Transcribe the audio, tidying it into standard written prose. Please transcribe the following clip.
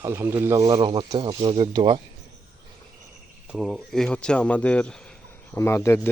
আলহামদুলিল্লাহ, আল্লাহর রহমতে, আপনাদের দোয়া। তো এই হচ্ছে আমাদের।